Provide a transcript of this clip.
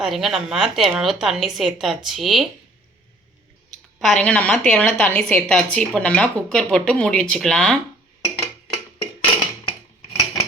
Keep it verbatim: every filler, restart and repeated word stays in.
பாருங்கள், நம்ம தேவையான அளவு தண்ணி சேர்த்தாச்சு. பாருங்கள், நம்ம தேவையான தண்ணி சேர்த்தாச்சு. இப்போ நம்ம குக்கர் போட்டு மூடி வச்சுக்கலாம்.